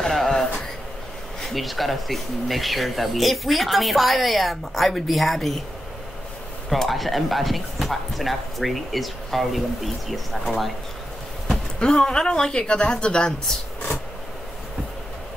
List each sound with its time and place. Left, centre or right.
0.3 s a sound: centre
1.4 s speech: centre
6.7 s speech: centre
11.8 s a woman's voice: centre